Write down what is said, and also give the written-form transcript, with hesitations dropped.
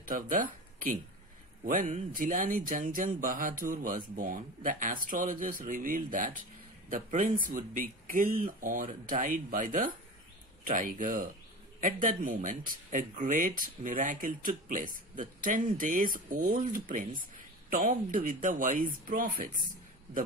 Of the king. When Jilani Jung Jung Bahadur was born, the astrologers revealed that the prince would be killed or died by the tiger. At that moment, a great miracle took place. The 10 days old prince talked with the wise prophets. The